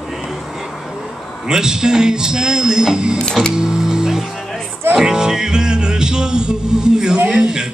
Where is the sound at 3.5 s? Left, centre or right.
Centre.